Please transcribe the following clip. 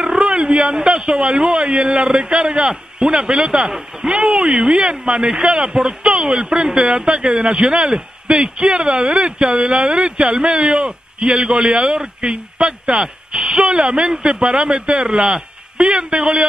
Erró el viandazo Balboa y en la recarga una pelota muy bien manejada por todo el frente de ataque de Nacional, de izquierda a derecha, de la derecha al medio, y el goleador que impacta solamente para meterla. Bien de goleador.